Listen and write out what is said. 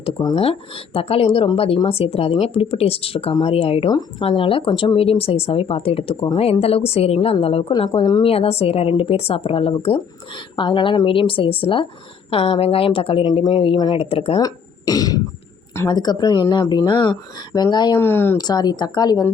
எடுத்துக்கோங்க. தக்காளி வந்து ரொம்ப அதிகமாக சேர்த்துறாதீங்க, புளிப்பு டேஸ்ட் இருக்க மாதிரி ஆகிடும். அதனால் கொஞ்சம் மீடியம் சைஸாகவே பார்த்து எடுத்துக்கோங்க. எந்த அளவுக்கு செய்கிறீங்களோ அந்த அளவுக்கு. நான் கொஞ்சம் கம்மியாக தான் செய்கிறேன், 2 பேர் சாப்பிட்ற அளவுக்கு. அதனால் நான் மீடியம் சைஸில் வெங்காயம் தக்காளி ரெண்டுமே ஈவனாக எடுத்திருக்கேன். அதுக்கப்புறம் என்ன அப்படின்னா, வெங்காயம் சாரி தக்காளி வந்து.